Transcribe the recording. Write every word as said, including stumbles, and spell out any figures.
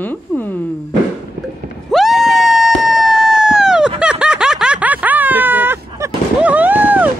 Mm. Woo! Woohoo!